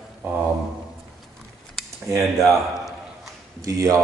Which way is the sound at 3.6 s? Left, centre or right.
Right.